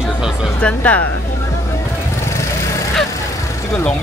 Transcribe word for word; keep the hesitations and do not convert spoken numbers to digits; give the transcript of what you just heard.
的特色。真的。这个龙。